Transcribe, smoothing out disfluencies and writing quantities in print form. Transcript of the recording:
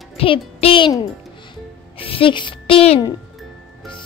15, 16.